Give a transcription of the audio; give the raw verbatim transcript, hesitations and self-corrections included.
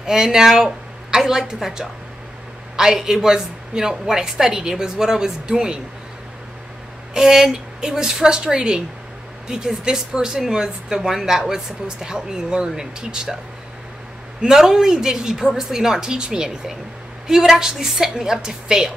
And now I liked that job. I it was, you know, what I studied. It was what I was doing. And it was frustrating because this person was the one that was supposed to help me learn and teach stuff. Not only did he purposely not teach me anything, he would actually set me up to fail.